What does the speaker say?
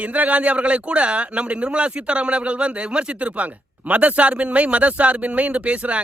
இந்திரா காந்தி அவர்களை கூட நம்முடைய நிர்மலா சீதாராமன் அவர்கள் வந்து விமர்சித்திருப்பாங்க. மத சார்பின்மை மத சார்பின்மை என்று பேசுறாங்க.